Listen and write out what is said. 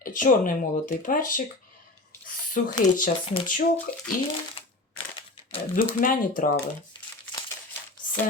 Чорний молотий перчик, сухий часничок і духмяні трави. Все.